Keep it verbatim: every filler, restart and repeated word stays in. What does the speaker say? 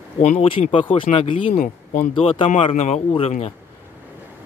Он очень похож на глину, он до атомарного уровня.